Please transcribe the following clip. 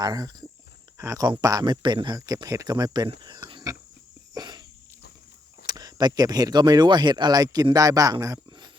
นะ หาของป่าไม่เป็นครับเก็บเห็ดก็ไม่เป็น ไปเก็บเห็ดก็ไม่รู้ว่าเห็ดอะไรกินได้บ้างนะครับ